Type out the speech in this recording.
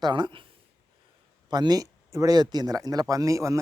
ആണ് പന്നി ഇവിടെ എത്തി. ഇന്നലെ പന്നി വന്ന്.